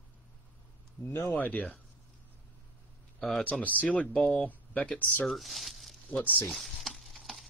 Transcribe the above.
No idea. It's on the Selig Ball, Beckett Cert. Let's see.